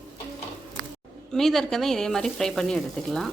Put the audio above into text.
மீதம் இருக்கிறதை இதே மாதிரி ஃப்ரை பண்ணி எடுத்துக்கலாம்.